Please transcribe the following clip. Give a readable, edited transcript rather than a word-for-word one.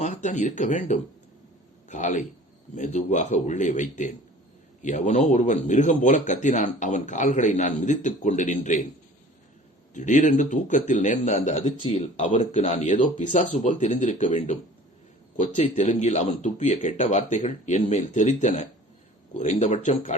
இருக்க வேண்டும். காலை மெதுவாக உள்ளே வைத்தேன். எவனோ ஒருவன் மிருகம் போல கத்தினான். அவன் கால்களை நான் மிதித்துக் கொண்டு நின்றேன். திடீரென்று தூக்கத்தில் நேர்ந்த அந்த அதிர்ச்சியில் அவனுக்கு நான் ஏதோ பிசாசு போல் தெரிந்திருக்க வேண்டும். கொச்சை தெலுங்கில் அவன் துப்பிய கெட்ட வார்த்தைகள் என் மேல் தெரித்தன. குறைந்தபட்சம்.